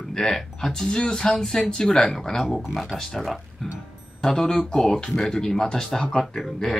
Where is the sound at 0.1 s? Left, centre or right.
Centre.